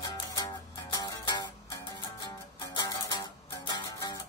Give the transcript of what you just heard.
(no speech)